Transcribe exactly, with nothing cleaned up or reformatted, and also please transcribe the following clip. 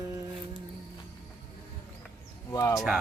वा वा.